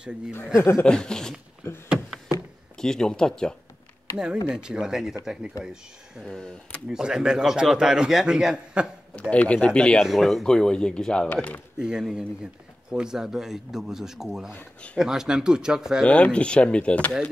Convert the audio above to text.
Egy e-mail. Ki is nyomtatja? Nem, mindent csinál. Jó, hát ennyit a technika és az ember kapcsolatáról. Igen. De egyébként egy biliárd golyó egy ilyen kis állványon. Igen. Hozzá be egy dobozos kólát. Más nem tud, csak felvenni. Nem tud semmit ez.